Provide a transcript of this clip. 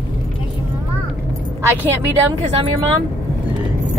Because you're my mom. I can't be dumb because I'm your mom?